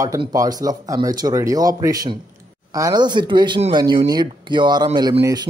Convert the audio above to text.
Part and parcel of amateur radio operation. Another situation when you need QRM elimination